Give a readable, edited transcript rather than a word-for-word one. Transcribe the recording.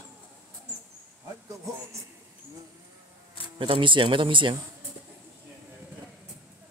ไม่ต้องมีเสียงไม่ต้องมีเสียง